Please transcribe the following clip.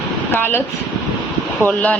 कालच खोललं.